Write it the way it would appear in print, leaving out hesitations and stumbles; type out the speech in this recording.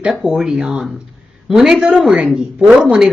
கோழியான். முனைதொரு முழங்கி போர் முனை.